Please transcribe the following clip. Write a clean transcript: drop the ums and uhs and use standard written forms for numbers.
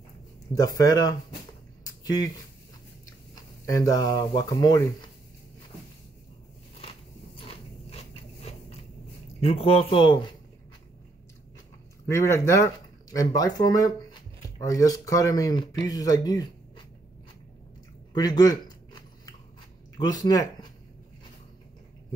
The feta cheese and the guacamole. You could also leave it like that and bite from it, or just cut them in pieces like this. Pretty good. Good snack.